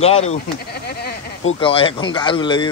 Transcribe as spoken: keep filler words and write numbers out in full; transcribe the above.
Garu. Puca, vaya con Garu, le digo.